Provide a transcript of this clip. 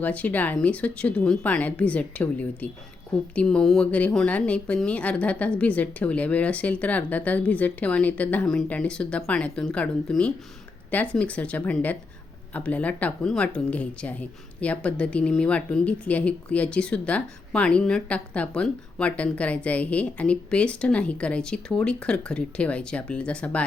मुगाची डाळ मी स्वच्छ धुवून पाण्यात भिजत ठेवली होती. खूप ती मऊ वगैरे होणार नाही, पण मी अर्धा तास भिजत ठेवली आहे. वेळ असेल तर अर्धा तास भिजत ठेवा, नाही तर 10 मिनिटांनी सुद्धा पाण्यातून काढून तुम्ही त्याच मिक्सरच्या भांड्यात आपल्याला टाकून वाटून घ्यायचे आहे. या पद्धतीने मी वाटून घेतली आहे. याचीसुद्धा पाणी न टाकता आपण वाटण करायचं आहे हे, आणि पेस्ट नाही करायची, थोडी खरखरीत ठेवायची आपल्याला, जसा.